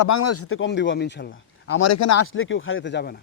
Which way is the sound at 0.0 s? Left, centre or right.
Left.